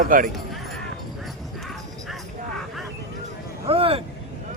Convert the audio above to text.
కాడికి.